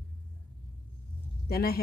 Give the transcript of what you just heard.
Then I